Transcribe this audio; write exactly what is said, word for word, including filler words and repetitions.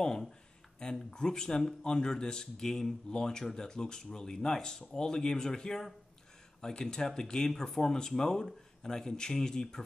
Phone and groups them under this game launcher that looks really nice. So all the games are here. I can tap the game performance mode and I can change the